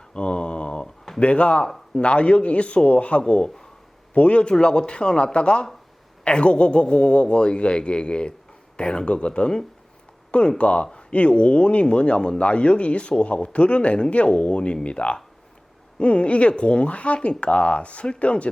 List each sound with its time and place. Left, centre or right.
0.1 s a sound: left
1.2 s a man's voice: left
4.1 s speech: left
4.5 s a man's voice: left
10.6 s a man's voice: left